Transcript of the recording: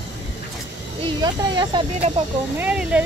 Y yo traía esa vida para comer y le